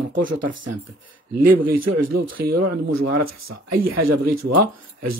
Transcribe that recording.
منقوش وطرف simple. اللي بغيتو عزلوا وتخيروا عند مجوهرات حفصة، اي حاجة بغيتوها.